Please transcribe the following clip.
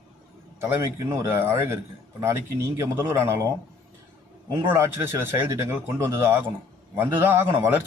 தலைமைக்குன்னு ஒரு அழகு இருக்குது. இப்போ நாளைக்கு நீங்கள் முதல்வர் ஆனாலும் உங்களோட ஆட்சியில் சில செயல் திட்டங்கள் கொண்டு வந்தது ஆகணும், வந்து தான் ஆகணும். வளர்ச்சி.